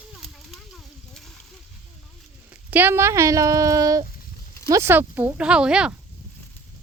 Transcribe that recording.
Thiab muab hais los muab xaus puv dhau thiab.